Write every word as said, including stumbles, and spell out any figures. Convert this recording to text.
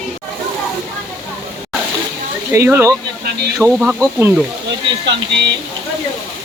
এই হলো সৌভাগ্য কুণ্ড।